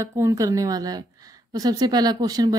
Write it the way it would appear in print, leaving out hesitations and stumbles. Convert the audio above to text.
कौन करने वाला है। तो सबसे पहला क्वेश्चन।